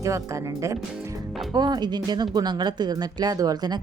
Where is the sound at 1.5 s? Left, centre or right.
Right.